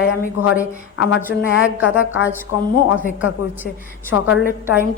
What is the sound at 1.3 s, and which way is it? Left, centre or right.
Speech, centre.